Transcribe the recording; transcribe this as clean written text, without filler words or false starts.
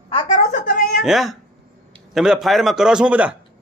આ કરો છો તમે અહીંયા? હે, તમે બધા ફાયરમાં કરો છો બધા?